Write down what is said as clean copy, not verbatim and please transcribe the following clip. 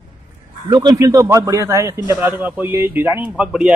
Look and feel तो बहुत बढ़िया सा है, जैसे मैं बता दूंगा आपको, ये डिज़ाइनिंग बहुत बढ़िया है।